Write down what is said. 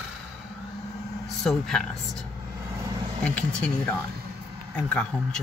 So we passed and continued on and got home just